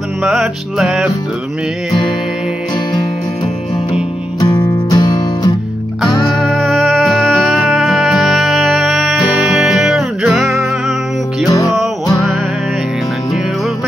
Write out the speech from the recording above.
Much left of me. I've drunk your wine and you have